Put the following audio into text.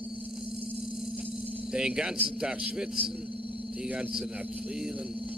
Den ganzen Tag schwitzen, die ganze Nacht frieren.